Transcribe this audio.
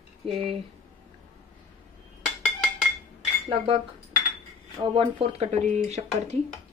ये लगभग 1/4 कटोरी शक्कर थी।